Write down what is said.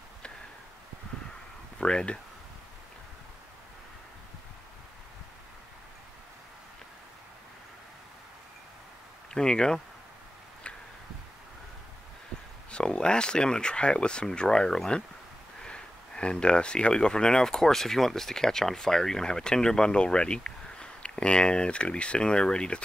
Red. There you go. So lastly, I'm going to try it with some dryer lint and see how we go from there. Now, of course, if you want this to catch on fire, you're going to have a tinder bundle ready, and it's going to be sitting there ready to